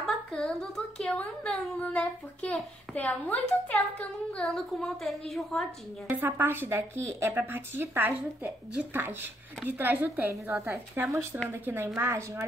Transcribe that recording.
Bacana do que eu andando, né? Porque tem há muito tempo que eu não ando com meu tênis de rodinha. Essa parte daqui é pra parte de trás do tênis, ó, tá até mostrando aqui na imagem, olha.